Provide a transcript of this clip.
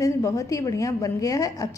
बहुत ही बढ़िया बन गया है। अब।